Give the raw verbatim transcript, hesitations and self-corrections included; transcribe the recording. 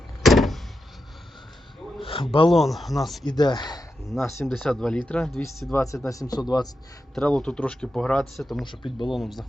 Балон у нас іде на сімдесят два літра, двісті двадцять на сімсот двадцять. Треба тут трошки погратися, тому що під балоном знаходиться.